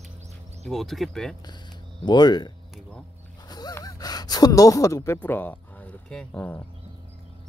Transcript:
이거 어떻게 빼? 뭘? 이거? 손 넣어가지고 빼뿌라. 아, 이렇게? 어.